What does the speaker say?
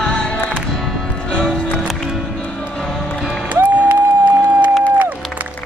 Closer to the Lord.